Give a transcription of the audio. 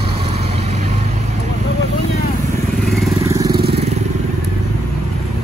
Aguas, aguas, doña.